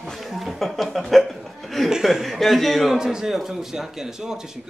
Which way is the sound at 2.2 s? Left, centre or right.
Centre.